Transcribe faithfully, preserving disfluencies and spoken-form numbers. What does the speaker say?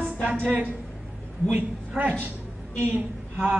Started with crèche in her.